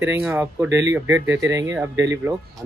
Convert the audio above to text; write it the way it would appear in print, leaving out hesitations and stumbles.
रहेंगे, आपको daily update देते रहेंगे। अब डेली ब्लॉग।